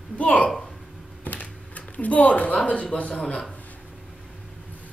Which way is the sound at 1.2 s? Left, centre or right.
Left.